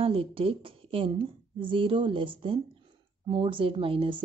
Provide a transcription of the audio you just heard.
Analytic in 0 less than mod z minus.